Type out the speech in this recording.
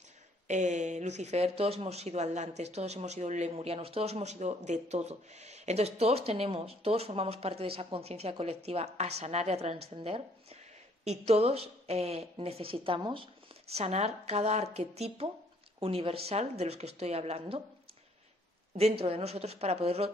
Lucifer, todos hemos sido atlantes, todos hemos sido lemurianos, todos hemos sido de todo. Entonces todos formamos parte de esa conciencia colectiva a sanar y a trascender, y todos necesitamos sanar cada arquetipo universal de los que estoy hablando dentro de nosotros para poderlo